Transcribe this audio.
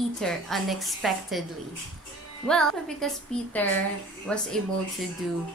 Peter unexpectedly? Well, because Peter was able to do